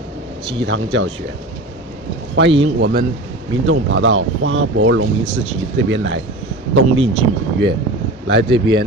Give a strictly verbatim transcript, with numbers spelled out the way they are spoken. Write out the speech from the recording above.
鸡汤教学，欢迎我们民众跑到花博农民市集这边来，冬令进补月来这边。